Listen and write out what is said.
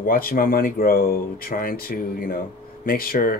Watching my money grow, trying to, you know, make sure.